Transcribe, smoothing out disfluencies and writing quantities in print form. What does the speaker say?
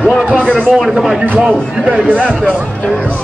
1 o'clock in the morning, somebody you lost. You better get out there.